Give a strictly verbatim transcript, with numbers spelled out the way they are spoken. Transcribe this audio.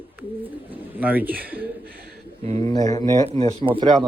Навіть не, не, не смотря на.